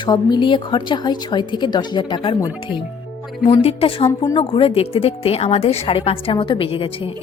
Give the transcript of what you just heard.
সব মিলিয়ে খরচা হয় 6 থেকে 10 হাজার টাকার মধ্যেই। মন্দিরটা সম্পূর্ণ ঘুরে দেখতে দেখতে আমাদের 5:30টার মতো বেজে গেছে।